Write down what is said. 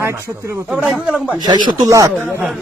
60-70 lakh.